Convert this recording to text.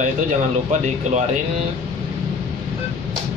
Itu jangan lupa dikeluarin.